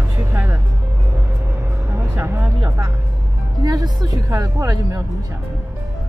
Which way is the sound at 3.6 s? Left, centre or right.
Right.